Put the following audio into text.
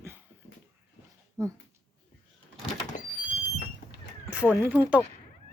ฝนเพิ่งตก